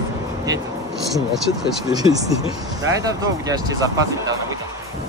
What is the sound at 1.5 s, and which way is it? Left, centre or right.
Speech, centre.